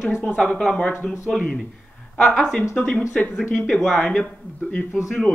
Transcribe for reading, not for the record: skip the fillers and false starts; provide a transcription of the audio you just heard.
O responsável pela morte do Mussolini. Assim, a gente não tem muita certeza quem pegou a arma e fuzilou.